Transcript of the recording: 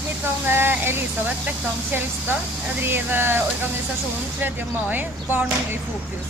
Mitt navn er Elisabeth Bekkan Kjelstad. Jeg driver organisasjonen 3. mai, Barn og unge i fokus.